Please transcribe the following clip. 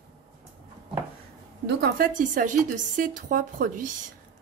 Donc en fait, il s'agit de ces trois produits.